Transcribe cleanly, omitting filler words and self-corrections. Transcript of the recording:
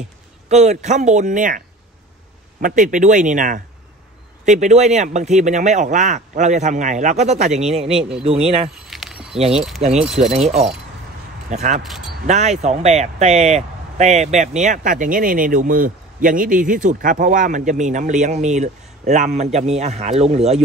เกิดข้างบนเนี่ย มันติดไปด้วยนี่นะ ติดไปด้วยเนี่ยบางทีมันยังไม่ออกรากเราจะทำไงเราก็ต้องตัดอย่างนี้นี่ดูงี้นะ อย่างนี้อย่างนี้เฉือนอย่างนี้ออก นะครับได้สองแบบแต่แบบนี้ตัดอย่างนี้นี่ดูมืออย่างนี้ดีที่สุดครับเพราะว่ามันจะมีน้ำเลี้ยงมีลำมันจะมีอาหารลงเหลืออยู่